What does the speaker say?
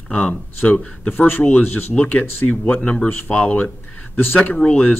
So the first rule is just look at, see what numbers follow it. The second rule is